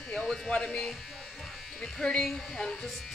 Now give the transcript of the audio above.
He always wanted me to be pretty and just